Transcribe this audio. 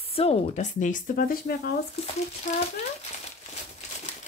So, das nächste, was ich mir rausgesucht habe.